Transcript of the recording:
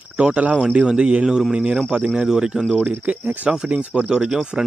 டோட்டலாக வண்டி வந்து 700 மணி நேரம் பார்த்தீங்கன்னா இது வரைக்கும் வந்து ஓடி இருக்குது. எக்ஸ்ட்ரா ஃபிட்டிங்ஸ் பொறுத்த வரைக்கும் ஃப்ரண்ட்